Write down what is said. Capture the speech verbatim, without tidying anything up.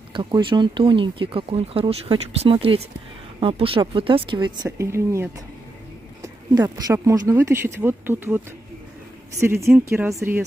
Какой же он тоненький, какой он хороший. Хочу посмотреть, а пушап вытаскивается или нет. Да, пушап можно вытащить. Вот тут вот в серединке разрез.